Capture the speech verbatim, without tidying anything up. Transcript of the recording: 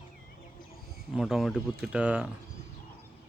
মোটামুটি প্রতিটা।